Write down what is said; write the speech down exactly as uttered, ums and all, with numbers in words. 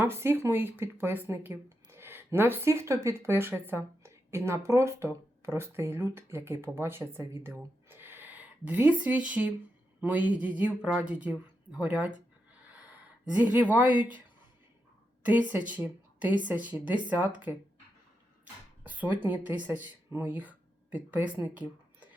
Всіх моїх підписників, на всіх, хто підпишеться, і на просто простий люд, який побачить це відео. Дві свічі моїх дідів, прадідів горять, зігрівають тисячі, тисячі, десятки, сотні тисяч моїх підписників.